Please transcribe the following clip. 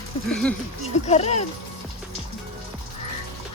खरंच.